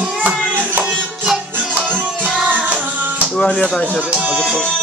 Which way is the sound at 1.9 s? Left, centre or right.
Right.